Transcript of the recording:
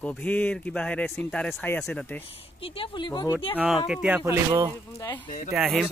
গভীৰ কিবাহেৰে চিন্তাৰে চাই আছে তাতে। কেতিয়া ফুলিব? বহুত। কেতিয়া ফুলিব, এতিয়া আহিম।